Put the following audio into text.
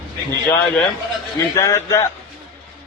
Rica ederim. İnternette.